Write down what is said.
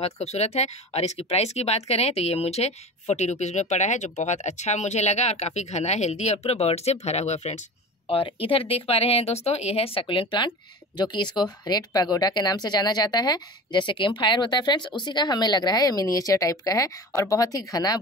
बहुत खूबसूरत है। और इसकी प्राइस की बात करें तो ये मुझे 40 रुपीज़ में पड़ा है, जो बहुत अच्छा मुझे लगा और काफ़ी घना, हेल्दी और पूरा बर्ड से भरा हुआ फ्रेंड्स। और इधर देख पा रहे हैं दोस्तों, ये है सकुलेंट प्लांट, जो कि इसको रेड पैगोडा के नाम से जाना जाता है। जैसे कैम्प फायर होता है फ्रेंड्स, उसी का हमें लग रहा है, ये मिनिएचर टाइप का है और बहुत ही घना।